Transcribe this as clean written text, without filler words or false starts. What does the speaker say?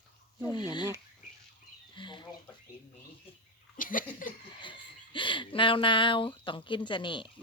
ยุ่งอย่าแน่ ลงปะตีนหมี หนาวๆ ต้องกิ๋นจะนี่